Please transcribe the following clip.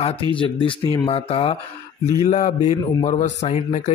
આથી જગદીશની માતા લીલાબેન ઉંમર વર્ષ 60ને.